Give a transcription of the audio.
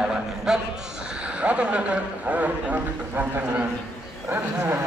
En dat gaat hem lukken voor Luc van Timmeren. Rens.